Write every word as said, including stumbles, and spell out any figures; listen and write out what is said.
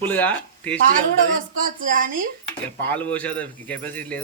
సింపుల్గా టేస్టీగా పాలు కూడా ఉంటుంది. పోసుకోవచ్చు కానీ ఇక పాలు పోసేది కెపాసిటీ లేదు.